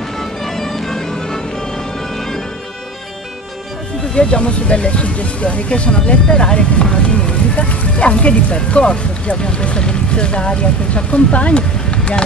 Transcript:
Viaggiamo su delle suggestioni che sono letterarie, che sono di musica e anche di percorso. Qui abbiamo questa deliziosa aria che ci accompagna.